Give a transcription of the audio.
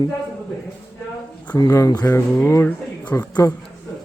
건강가약을 각각.